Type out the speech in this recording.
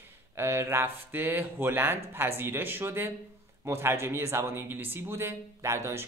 رفته هلند، پذیرش شده، مترجمی زبان انگلیسی بوده در دانشگاه.